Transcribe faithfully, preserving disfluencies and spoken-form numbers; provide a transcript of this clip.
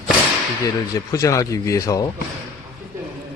기계를 이제 포장하기 위해서.